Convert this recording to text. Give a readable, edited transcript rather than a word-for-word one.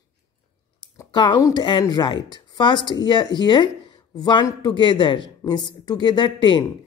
Count and write. First here 1 together means together 10.